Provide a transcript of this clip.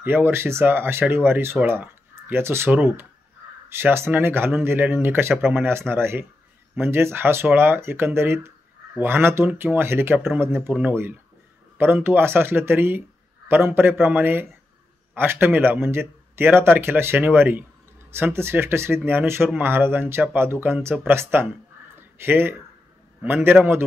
या वर्षीचा आषाढी वारी सोहळा याचं स्वरूप शासनाने घालून दिलेल्या निकषाप्रमाणे असणार आहे. म्हणजेच हा सोहळा एकंदरीत वाहनातून किंवा हेलिकॉप्टरमधून पूर्ण होईल. परंतु असं असलं तरी परंपरेप्रमाणे अष्टमीला म्हणजे 13 तारखेला शनिवारी संतश्रेष्ठ श्री ज्ञानेश्वर महाराजांच्या पादुकांचं प्रस्थान हे मंदिरामधून.